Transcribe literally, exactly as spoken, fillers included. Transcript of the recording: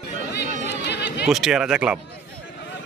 Kushtia Raja club.